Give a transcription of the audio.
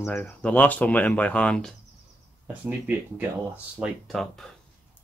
Now, the last one went in by hand. If need be, it can get a slight tap.